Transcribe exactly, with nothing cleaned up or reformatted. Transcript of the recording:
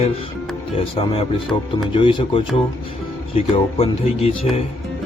ત્યાં સામે આપણી શોપ તમે જોઈ શકો છો, જે કે ઓપન થઈ ગઈ છે.